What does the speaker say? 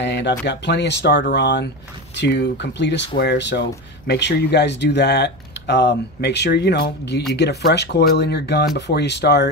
And I've got plenty of starter on to complete a square, so make sure you guys do that. Make sure, you know, you get a fresh coil in your gun before you start.